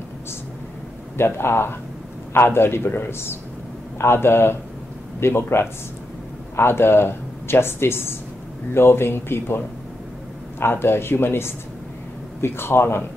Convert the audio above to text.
That are other liberals, other Democrats, other justice-loving people, other humanists. We call on.